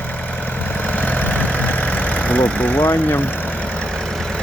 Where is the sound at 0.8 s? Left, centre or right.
Left.